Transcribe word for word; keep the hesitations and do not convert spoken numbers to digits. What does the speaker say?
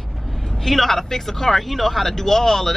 He know how to fix a car. He know how to do all of